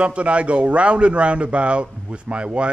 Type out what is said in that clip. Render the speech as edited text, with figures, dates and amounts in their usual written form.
Something I go round and round about with my wife.